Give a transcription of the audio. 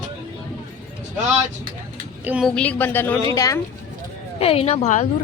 ಈಗ ಮುಗ್ಲಿಗೆ ಬಂದ ನೋಡ್ರಿ ಡ್ಯಾಮ್. ಏ, ಇನ್ನ ಭಾಳ ದೂರ.